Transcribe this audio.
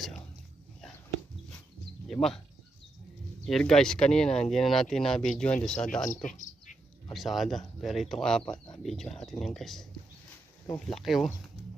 So, lima. Here guys, kanina hindi na natin na-videohan doon sa daan to. Kalsada. Pero itong apat, na-video natin yan guys. Ito, laki oh.